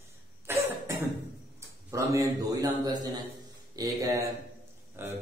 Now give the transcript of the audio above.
Prominent दो ही long question है, एक है।